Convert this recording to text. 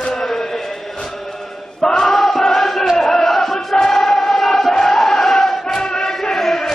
पाबंद है अब।